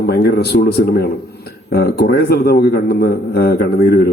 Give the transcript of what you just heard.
ഭയങ്കര രസമുള്ള സിനിമയാണ്. കുറേ സ്ഥലത്ത് നമുക്ക് കണ്ണുനീര് വരും.